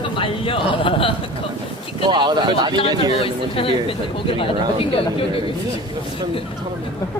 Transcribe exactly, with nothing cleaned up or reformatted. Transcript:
말려. 키 큰 어, 아, 나- 나도 here, and once you're here, it's like getting around. Getting here.